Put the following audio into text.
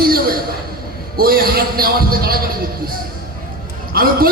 যাবে। ওই হাট নিয়ে আমার সাথে কাড়াকাড়ি করতিস। আমি।